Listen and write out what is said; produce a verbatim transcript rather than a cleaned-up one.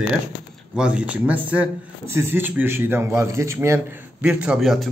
Eğer vazgeçilmezse siz hiçbir şeyden vazgeçmeyen bir tabiatın.